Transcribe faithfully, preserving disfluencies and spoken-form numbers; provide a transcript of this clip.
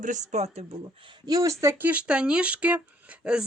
Спати було. І ось такі штанішки.